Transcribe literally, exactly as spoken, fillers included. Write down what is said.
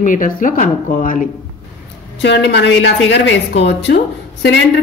మీటర్స్లో కనుక్కోవాలి. చూడండి, మనం ఇలా ఫిగర్ వేసుకోవచ్చు. సిలిండర్.